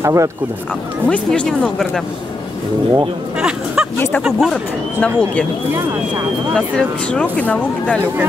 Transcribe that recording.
А вы откуда? Мы с Нижнего Новгорода. О. Есть такой город на Волге. На стрелке широкой, на Волге далекой.